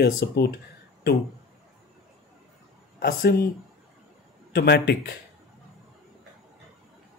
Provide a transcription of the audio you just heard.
Support to asymptomatic.